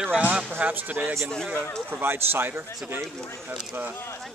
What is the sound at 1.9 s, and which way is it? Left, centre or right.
A man's voice, right.